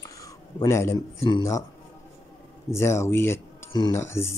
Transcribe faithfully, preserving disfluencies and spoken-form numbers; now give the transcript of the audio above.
ونعلم أن زاوية أن.